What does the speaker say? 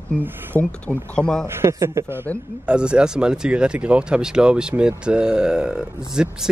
Punkt und Komma zu verwenden. Also das erste Mal eine Zigarette geraucht habe ich, glaube ich, mit 17.